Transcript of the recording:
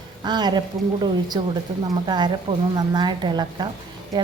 ആ അരപ്പും കൂടെ ഒഴിച്ച് കൊടുത്ത് നമുക്ക് അരപ്പൊന്ന് നന്നായിട്ട് ഇളക്കാം.